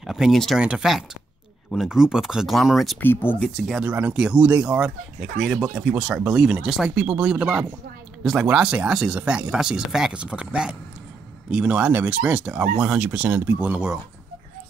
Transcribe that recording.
Opinions turn into fact. When a group of conglomerates, people get together, I don't care who they are, they create a book and people start believing it. Just like people believe in the Bible. Just like what I say is a fact. If I say it's a fact, it's a fucking fact. Even though I never experienced it, 100% of the people in the world.